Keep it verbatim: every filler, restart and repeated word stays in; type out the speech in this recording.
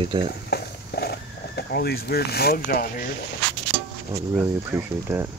That. All these weird bugs out here. I would really appreciate that.